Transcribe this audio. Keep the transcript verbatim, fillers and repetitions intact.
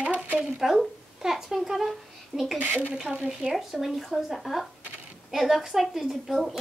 Up, there's a boat that's been cut up, and it goes over top of here. So when you close it up, it looks like there's a boat.